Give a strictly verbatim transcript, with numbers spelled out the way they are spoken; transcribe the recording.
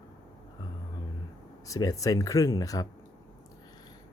สิบเอ็ด เซนครึ่งนะครับ